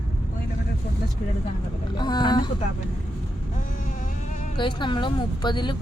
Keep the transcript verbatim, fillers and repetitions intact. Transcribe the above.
മൂന്ന് കിലോമീറ്റർ കൂടുതൽ സ്പീഡ് എടുക്കാനൊക്കത്തില്ലല്ലേ? കണ്ണ് കുത്താ പിന്നെ. ഗൈസ്, നമ്മൾ മുപ്പതിൽ.